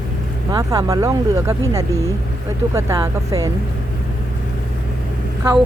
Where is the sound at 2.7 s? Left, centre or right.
Centre.